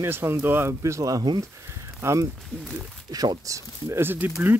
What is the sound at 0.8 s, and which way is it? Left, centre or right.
Speech, right.